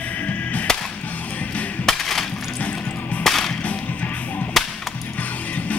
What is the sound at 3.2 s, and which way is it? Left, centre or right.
Whip, centre.